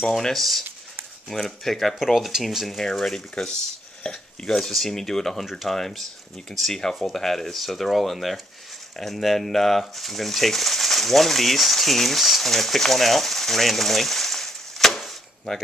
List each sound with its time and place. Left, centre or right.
0.1 s speech: centre
2.1 s speech: centre
2.8 s speech: centre
4.0 s chopping: centre
4.6 s speech: centre
5.4 s speech: centre